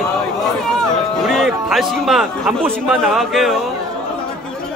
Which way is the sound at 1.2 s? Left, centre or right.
Centre.